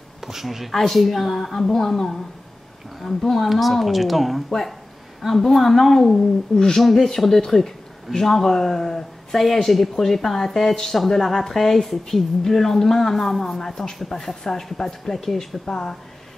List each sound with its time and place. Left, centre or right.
0.2 s speech: centre
6.5 s speech: centre
6.8 s speech: centre